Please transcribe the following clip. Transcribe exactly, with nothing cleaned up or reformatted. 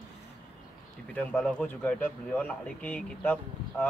Di bidang balaghah juga ada beliau nakliki kitab.